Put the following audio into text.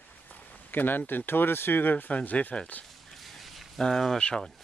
Genannt den Todeshügel von Seefels. Mal schauen.